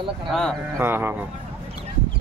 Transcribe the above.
ಹಾಂ ಹಾಂ ಹಾಂ.